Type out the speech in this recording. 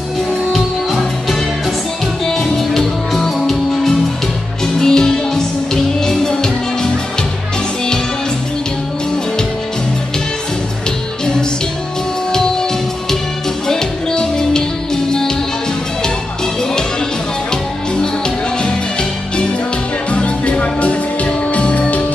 Se terminó, vivo sufriendo, se destruyó mi ilusión dentro de mi alma, perdí la calma, todo cambió.